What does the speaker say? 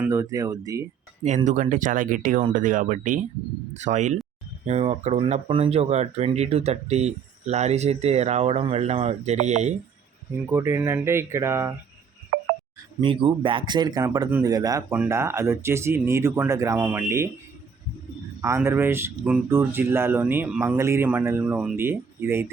అవుతే అవుద్ది, ఎందుకంటే చాలా గట్టిగా ఉంటుంది కాబట్టి సాయిల్. మేము అక్కడ ఉన్నప్పటి నుంచి ఒక 20 to 30 lorries అయితే రావడం వెళ్ళడం జరిగాయి. ఇంకోటి ఏంటంటే ఇక్కడ మీకు బ్యాక్ సైడ్ కనపడుతుంది కదా కొండ, అది వచ్చేసి నీరుకొండ గ్రామం అండి. ఆంధ్రప్రదేశ్ గుంటూరు జిల్లాలోని మంగళగిరి మండలంలో ఉంది ఇదైతే.